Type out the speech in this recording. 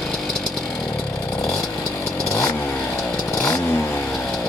(no speech)